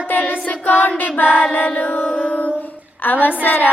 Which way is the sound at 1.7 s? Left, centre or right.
Left.